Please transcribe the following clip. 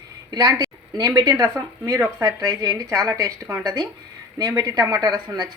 ఇలాంటి నేను పెట్టిన రసం మీరు ఒకసారి ట్రై చేయండి, చాలా టేస్ట్గా ఉంటుంది. నేను పెట్టిన టమాటా రసం నచ్చితే.